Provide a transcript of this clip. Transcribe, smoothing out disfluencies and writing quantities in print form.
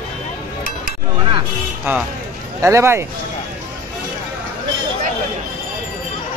हाँ अरे भाई।